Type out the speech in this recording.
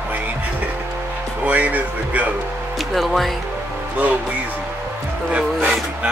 Wayne. Wayne is the GOAT. Lil Wayne. Lil Weezy. Lil Weezy. Baby.